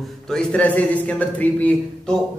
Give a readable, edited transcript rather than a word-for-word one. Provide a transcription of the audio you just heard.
तो इस तरह से जिसके अंदर 3p, तो।